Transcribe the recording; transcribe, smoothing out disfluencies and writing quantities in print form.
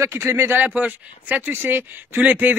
Qui te les met dans la poche. Ça, tu sais, tous les PV.